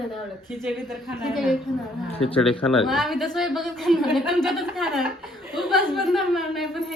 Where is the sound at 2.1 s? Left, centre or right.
Left.